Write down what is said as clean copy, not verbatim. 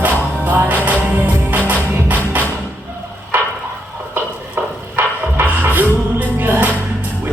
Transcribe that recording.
ต่อไป รู้เหลือเกินว่า